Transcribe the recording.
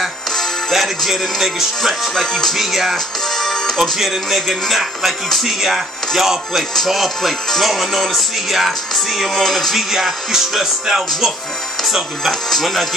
That'll get a nigga stretched like he B.I. Or get a nigga knocked like he T.I. Y'all play, ball play, blowing on the C.I. See him on the V.I. He stressed out woofing. Talking about when I get.